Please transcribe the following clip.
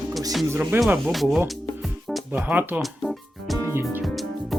Всім зробила, бо було багато клієнтів.